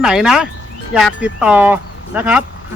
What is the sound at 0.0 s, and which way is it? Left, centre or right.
Speech, centre.